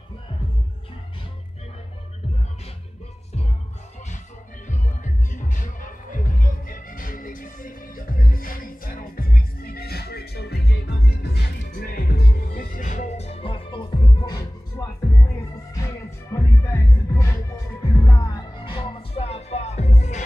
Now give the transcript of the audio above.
Money bags and gold, only collide. Homicide vibes.